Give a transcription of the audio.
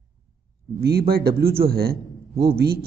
V by W जो है वो V।